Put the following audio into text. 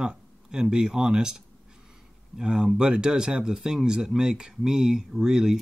And be honest. But it does have the things that make me really